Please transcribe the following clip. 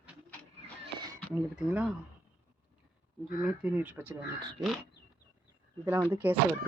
இங்கே பார்த்தீங்களா, இங்கேயுமே திருநீற்று பச்சிலை வந்துட்டுருக்கு. இதெல்லாம் வந்து கேசவர்த்தி.